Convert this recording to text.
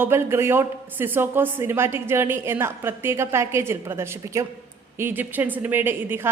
Global Griot Sissoko cinematic journey എന്ന പ്രത്യേക പാക്കേജിൽ പ്രദർശിപ്പിക്കും. ഈജിപ്ഷ്യൻ സിനിമയുടെ.